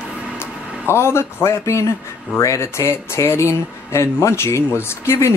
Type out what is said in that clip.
All the clapping, rat-a-tat-tatting, and munching was giving